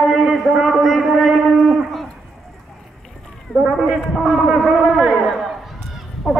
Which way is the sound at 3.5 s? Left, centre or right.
Left.